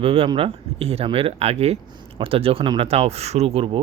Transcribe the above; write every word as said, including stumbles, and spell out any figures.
এভাবে আমরা ইহরামের আগে, অর্থাৎ যখন আমরা তাওয়াফ শুরু করব।